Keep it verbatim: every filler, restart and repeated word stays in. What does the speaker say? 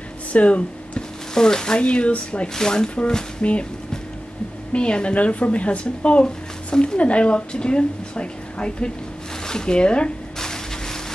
So, or I use like one for me, me and another for my husband. Oh, something that I love to do is like I put together.